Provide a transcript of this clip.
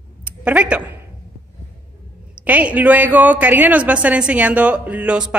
Perfecto. Okay, luego Karina nos va a estar enseñando los